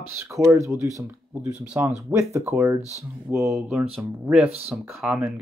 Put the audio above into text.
Chords, we'll do some songs with the chords. We'll learn some riffs, some common